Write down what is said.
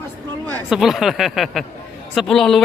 10 10 luwih.